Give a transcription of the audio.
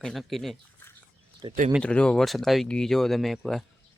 કંઈ નક્કી નહીં. તો મિત્રો, જો વરસાદ આવી ગયો, જુઓ તમે એકવાર.